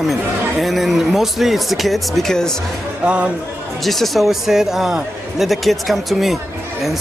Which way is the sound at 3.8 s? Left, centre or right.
Centre.